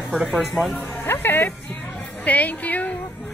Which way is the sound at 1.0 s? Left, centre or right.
Left.